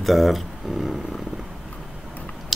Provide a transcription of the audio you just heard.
Tar.